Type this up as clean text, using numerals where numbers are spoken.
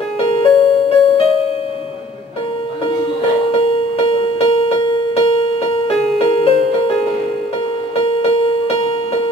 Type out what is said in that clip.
(no speech)